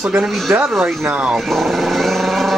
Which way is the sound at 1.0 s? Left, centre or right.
Right.